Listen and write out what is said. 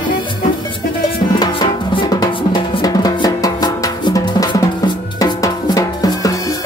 (no speech)